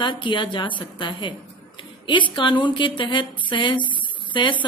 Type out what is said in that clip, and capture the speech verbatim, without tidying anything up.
किया जा सकता है। इस कानून के तहत सह, सह।